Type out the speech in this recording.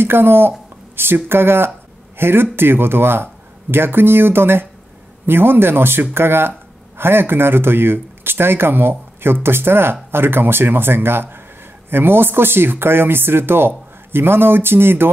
カの出荷が減るっていうことは、逆に言うとね、日本での出荷が早くなるという期待感もひょっとしたらあるかもしれませんが、もう少し深読みすると、今のうちにド